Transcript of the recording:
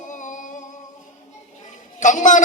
కమ్మన.